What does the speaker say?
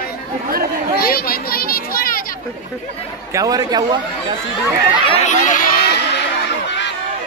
कोई नहीं, छोड़ आजा। क्या हुआ रे, क्या हुआ, क्या सीन हुआ?